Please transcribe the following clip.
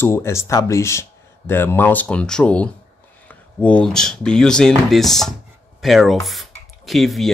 To establish the mouse control, we'll be using this pair of KVM.